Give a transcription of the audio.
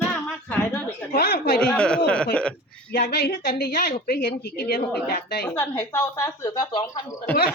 มาขายเด้อนี่ ขอข่อยได้อยู่ ข่อยอยากได้คือกันเด้ยาย ข่อยไปเห็นขี้กระเดือนข่อยก็อยากได้ ว่าซั่นให้เซาซะ ซื้อซะ 2,000